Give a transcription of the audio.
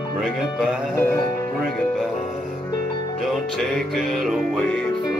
Bring it back, bring it back. Don't take it away from